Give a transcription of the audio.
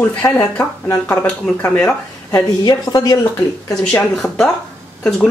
بحال هكا، أنا نقرب لكم الكاميرا. هذه هي البطاطا ديال القلي، كتمشي عند الخضار كتقول.